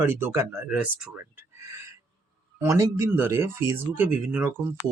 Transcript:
Sorry, দোকান নয়, restaurant. অনেক দিন ধরে ফেসবুকে বিভিন্ন রকম।